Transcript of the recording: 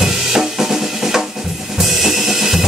(no speech)